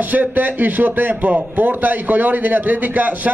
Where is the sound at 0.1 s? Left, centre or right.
Right.